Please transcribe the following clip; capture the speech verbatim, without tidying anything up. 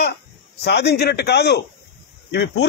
సాధించినట్టు కాదు, ఇవి పూర్తి.